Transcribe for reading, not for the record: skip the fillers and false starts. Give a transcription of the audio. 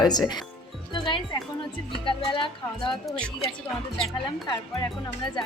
হয়েছে। তো গাইস, এখন হচ্ছে বিকালবেলা, খাওয়া দাওয়া তো হয়েই গেছে, তোমাদের দেখালাম। তারপর এখন আমরা